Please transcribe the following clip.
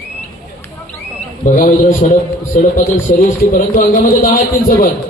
बघा मित्र, सडप सडप पातळ शरीरयष्टी, परंतु अंगामध्ये 10 3 बल.